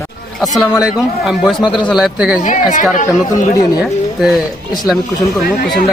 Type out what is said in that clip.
আসসালামু আলাইকুম, আমি বয়েস মাদ্রাসা লাইভ থেকে আইছি আজকে আরেকটা নতুন ভিডিও নিয়ে। তে ইসলামিক কোশ্চেন করবো। কোশ্চেনটা।